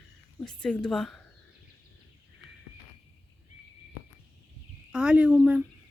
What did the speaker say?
Ось цих два аліуми.